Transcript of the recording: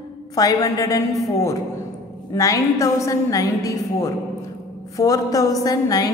504, 9094, 49.